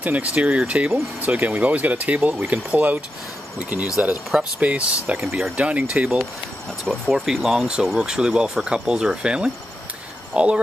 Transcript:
An exterior table. So again, we've always got a table that we can pull out. We can use that as prep space. That can be our dining table. That's about 4 feet long, so it works really well for couples or a family. All of